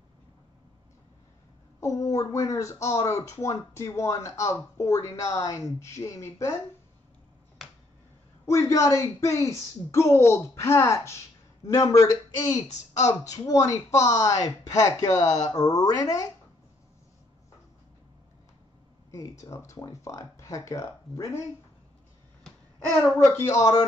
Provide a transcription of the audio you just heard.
Award winners auto 21 of 49, Jamie Benn. We've got a base gold patch numbered 8 of 25, Pekka Rinne. 8 of 25, Pekka Rinne. And a rookie auto.